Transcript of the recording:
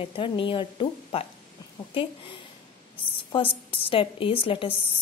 Method near to pi. Okay, first step is, let us